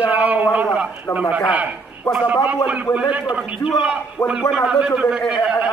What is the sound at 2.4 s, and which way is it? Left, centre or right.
Speech, right.